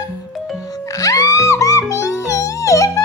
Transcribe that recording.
Ah, Mami.